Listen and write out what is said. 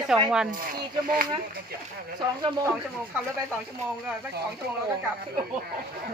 2 วัน กี่ชั่วโมงนะ2 ชั่วโมง 2 ชั่วโมงขับรถไป2 ชั่วโมงก็สัก2 ชั่วโมงแล้วก็กลับ